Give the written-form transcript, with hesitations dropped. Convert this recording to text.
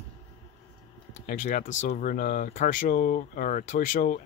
I actually got this over in a car show or a toy show.